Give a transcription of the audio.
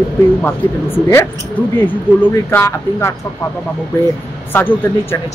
ပေးဦးမှာဖြစ်တယ်လို့ဆိုတယ်။သူပြင်ဟူဂိုလိုရစ်ကအသင်းကထွက်ခွာသွားမှာမဟုတ်ပဲစာချုပ်တစ်နှစ်ကျန်တဲ့